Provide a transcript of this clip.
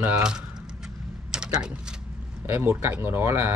Cạnh đấy, một cạnh của nó là.